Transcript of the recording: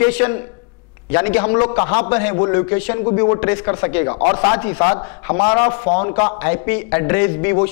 यानी कि हम लोग कहां पर हैं वो लोकेशन को भी वो ट्रेस कर सकेगा, और साथ ही साथ हमारा फोन का आईपी एड्रेस भी वो।